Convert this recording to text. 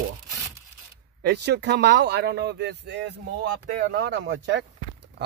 It should come out. I don't know if this is more up there or not. I'm gonna check.